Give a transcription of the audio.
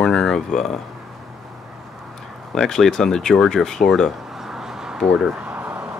Corner of, well, actually it's on the Georgia-Florida border.